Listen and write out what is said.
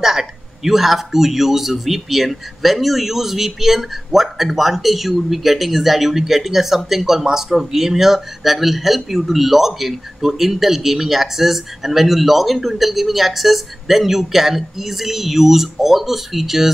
That you have to use VPN. When you use VPN, what advantage you would be getting is that you will be getting a something called Master of Game here that will help you to log in to Intel Gaming Access. And when you log into Intel Gaming Access, then you can easily use all those features.